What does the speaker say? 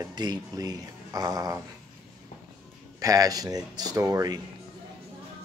Deeply passionate story.